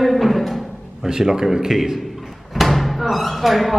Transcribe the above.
Open it. Or did she lock it with keys? Oh, very hard.